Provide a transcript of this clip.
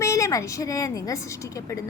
ഭൂമിയിലെ മനുഷ്യരായ നിങ്ങൾ സൃഷ്ടിക്കപ്പെടുന്നു.